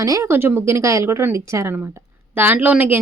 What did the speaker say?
కొంచెం ముగ్గిన కాయలు కూడా రెండు ఇచ్చారనమాట. దాంట్లో ఉన్న.